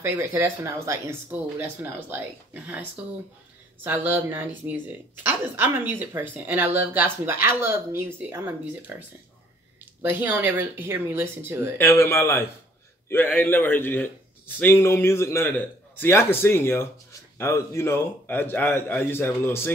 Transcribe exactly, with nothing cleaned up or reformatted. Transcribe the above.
Favorite, because that's when I was like in school. That's when I was like in high school. So I love nineties music. I just, I'm a music person, and I love gospel music. Like, I love music. I'm a music person. But he don't ever hear me listen to it. Ever in my life. I ain't never heard you sing no music, none of that. See, I can sing, yo. I, you know, I, I, I used to have a little sing.